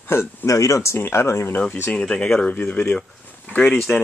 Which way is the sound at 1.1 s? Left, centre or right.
Left.